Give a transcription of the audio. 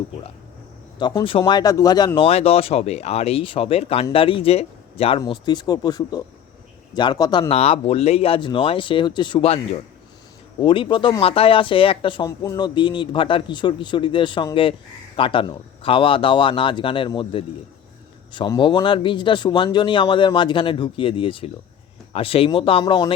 করা। তখন সময়টা 2009-10 হবে। আর এই সবের কাণ্ডারি যে, যার মস্তিষ্ক প্রসূত, যার কথা না বললেই আজ নয়, সে হচ্ছে শুভাঞ্জন। ওরই প্রথম মাথায় আসে একটা সম্পূর্ণ দিন ইটভাটার কিশোর কিশোরীদের সঙ্গে কাটানোর, খাওয়া দাওয়া নাচ গানের মধ্যে দিয়ে। সম্ভাবনার বীজটা শুভাঞ্জনই আমাদের মাঝখানে ঢুকিয়ে দিয়েছিল। আর সেই মতো আমরা অনেক।